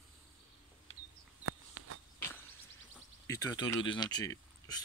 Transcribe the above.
I to je to, ljudi, znači.